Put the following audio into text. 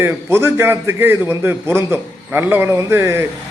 பொது ஜனத்துக்கே இது வந்து பொருந்தும். நல்லவனை வந்து.